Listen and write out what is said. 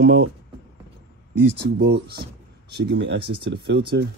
Out. These two bolts should give me access to the filter.